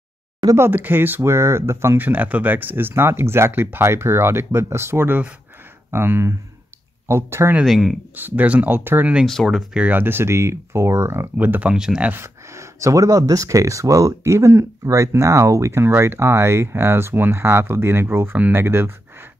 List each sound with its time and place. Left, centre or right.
0.6 s speech: right
2.0 s speech: right
2.9 s speech: right
7.6 s speech: centre
8.2 s speech: right
9.2 s speech: centre
9.9 s speech: right
11.3 s speech: right
11.7 s speech: centre
12.2 s speech: right